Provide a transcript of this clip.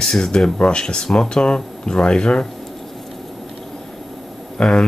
This is the brushless motor driver, and